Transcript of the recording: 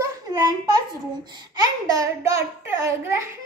Grandpa's room and the daughter.